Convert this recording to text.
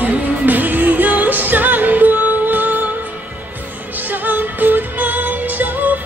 有没有伤过我？伤不痛就。